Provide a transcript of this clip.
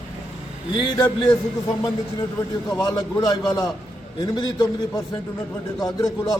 ఈడబ్ల్యూఎస్కు సంబంధించినటువంటి ఒక వాళ్ళకు కూడా ఇవాళ 8-9% ఉన్నటువంటి ఒక అగ్రకులాల.